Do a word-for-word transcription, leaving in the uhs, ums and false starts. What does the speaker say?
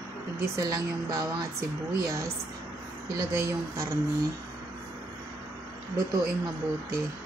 Igisa lang yung bawang at sibuyas. Ilagay yung karne. Lutuin mabuti.